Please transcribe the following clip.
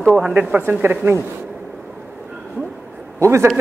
तो 100% करेक्ट नहीं हो भी सकते।